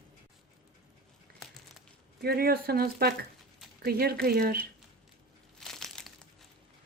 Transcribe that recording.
Görüyorsunuz bak, gıyır gıyır.